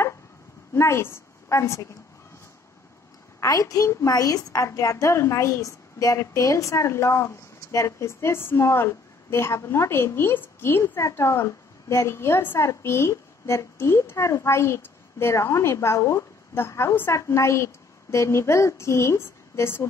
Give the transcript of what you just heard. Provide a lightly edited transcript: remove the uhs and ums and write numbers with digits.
Nice. One second. I think mice are rather nice. Their tails are long, their faces small. They have not any skins at all. Their ears are pink, their teeth are white. They run about the house at night. They nibble things they should.